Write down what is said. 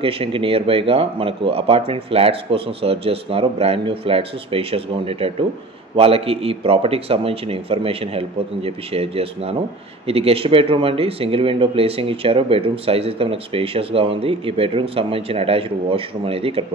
లొకేషన్కి నియర్ బైగా మనకు apartment flats కోసం సర్చ్ చేస్తున్నారు. Brand new flats స్పేషియస్గా ఉండేటట్టు వాళ్ళకి ఈ ప్రాపర్టీకి సంబంధించిన ఇన్ఫర్మేషన్ హెల్ప్ అవుతుందని చెప్పి షేర్ చేస్తున్నాను. ఇది గెస్ట్ బెడ్రూమ్ అండి. Single window placing ఇచ్చారు. బెడ్రూమ్ సైజ్ అయితే మనకు స్పేషియస్గా ఉంది. ఈ బెడ్రూమ్కి సంబంధించిన అటాచ్డ్ వాష్రూమ్ అనేది ఇక్కడ.